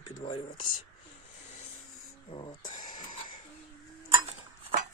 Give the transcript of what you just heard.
Підварюватися. От.